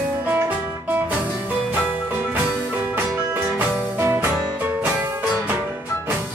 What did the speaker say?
(no speech)